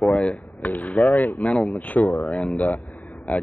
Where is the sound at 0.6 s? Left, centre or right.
Left.